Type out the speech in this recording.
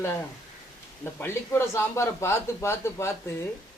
இந்த பள்ளிக்கூட சாம்பாரை பார்த்து பார்த்து பார்த்து.